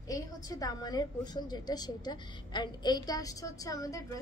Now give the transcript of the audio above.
এই হচ্ছে দামানের পোর্শন যেটা সেটা, অ্যান্ড এইটা আসছে হচ্ছে আমাদের।